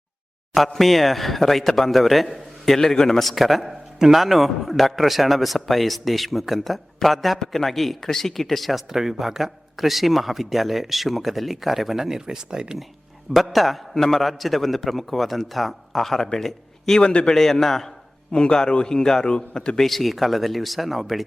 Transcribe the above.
ಆತ್ಮೀಯ ರೈತ ಬಾಂಧವರೇ, ಎಲ್ಲರಿಗೂ ನಮಸ್ಕಾರ. ನಾನು ಡಾಕ್ಟರ್ ಶರಣಬಸಪ್ಪ ಎಸ್ ದೇಶ್ಮುಖ್ ಅಂತ, ಪ್ರಾಧ್ಯಾಪಕನಾಗಿ ಕೃಷಿ ಕೀಟಶಾಸ್ತ್ರ ವಿಭಾಗ, ಕೃಷಿ ಮಹಾವಿದ್ಯಾಲಯ ಶಿವಮೊಗ್ಗದಲ್ಲಿ ಕಾರ್ಯವನ್ನು ನಿರ್ವಹಿಸ್ತಾ ಇದ್ದೀನಿ. ಭತ್ತ ನಮ್ಮ ರಾಜ್ಯದ ಒಂದು ಪ್ರಮುಖವಾದಂಥ ಆಹಾರ ಬೆಳೆ. ಈ ಒಂದು ಬೆಳೆಯನ್ನು ಮುಂಗಾರು, ಹಿಂಗಾರು ಮತ್ತು ಬೇಸಿಗೆ ಕಾಲದಲ್ಲಿಯೂ ಸಹ ನಾವು ಬೆಳೀತಾ.